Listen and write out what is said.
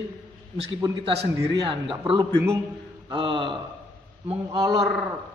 Meskipun kita sendirian, nggak perlu bingung mengolor.